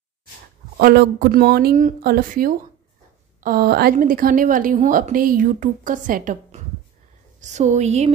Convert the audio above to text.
Good morning all of you. आज मैं दिखाने वाली हूँ अपने यूट्यूब का सेटअप। ये।